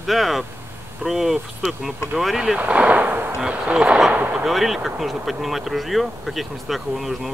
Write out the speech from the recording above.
Да, про стойку мы поговорили, про вкладку поговорили, как нужно поднимать ружье, в каких местах его нужно.